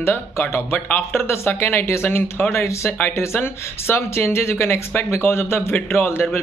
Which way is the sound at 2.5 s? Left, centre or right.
Left.